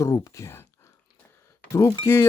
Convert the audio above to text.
Трубки. Трубки.